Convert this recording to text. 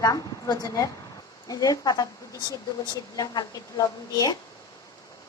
ফ্রোজেনের। এই যে পাতাকপি দিয়ে সিদ্ধ বসিয়ে দিলাম হালকা একটু লবণ দিয়ে।